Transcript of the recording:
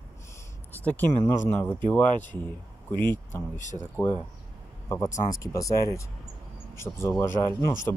С такими нужно выпивать и курить там и все такое, по-пацански базарить, чтобы зауважали, ну, чтобы.